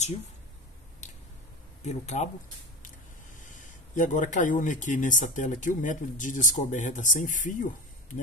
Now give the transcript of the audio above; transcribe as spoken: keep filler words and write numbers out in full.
Pelo cabo. E agora caiu aqui nessa tela aqui o método de descoberta sem fio, né?